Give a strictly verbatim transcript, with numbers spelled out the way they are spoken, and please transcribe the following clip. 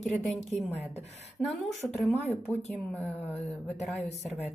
Ріденький мед. Наношу, тримаю, потім витираю серветкою.